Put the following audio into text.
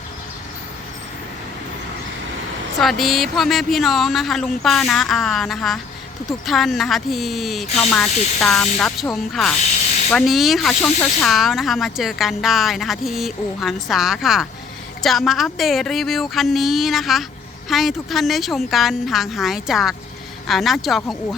สวัสดีพ่อแม่พี่น้องนะคะ ลุงป้าน้าอานะคะ ทุกๆท่านนะคะที่เข้ามาติดตามรับชมค่ะ วันนี้ค่ะช่วงเช้าๆนะคะ มาเจอกันได้นะคะ ที่อู่หันษาค่ะ จะมาอัปเดตรีวิวคันนี้นะคะ ให้ทุกท่านได้ชมกันห่างหายจาก หน้าจอของอู่